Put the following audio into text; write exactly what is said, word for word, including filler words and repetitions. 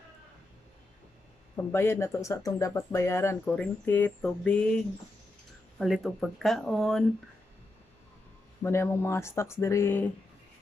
Pambayad na to sa atong dapat bayaran, kuryente, tubig, palit og pagkaon. Mao na among mga stocks diri.